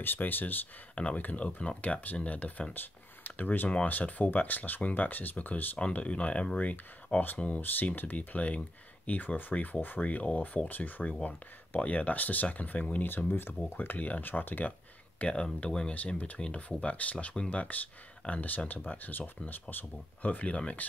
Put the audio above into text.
Spaces and that we can open up gaps in their defence. The reason why I said fullbacks slash wingbacks is because under Unai Emery, Arsenal seem to be playing either a 3-4-3 or a 4-2-3-1. But yeah, that's the second thing. We need to move the ball quickly and try to get the wingers in between the fullbacks slash wingbacks and the centre backs as often as possible. Hopefully that makes